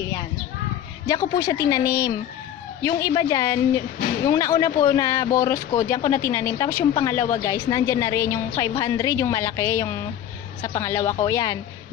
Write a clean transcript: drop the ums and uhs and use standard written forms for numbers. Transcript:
Yan. Diyan ko po siya tinanim. Yung iba dyan, yung nauna po na boros ko, diyan ko na tinanim. Tapos yung pangalawa guys, nandyan na rin yung 500, yung malaki, yung sa pangalawa ko, yan.